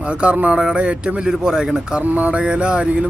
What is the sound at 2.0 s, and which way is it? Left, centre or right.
Speech, right.